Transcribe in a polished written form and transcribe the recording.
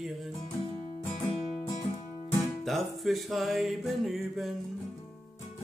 Dafür schreiben üben.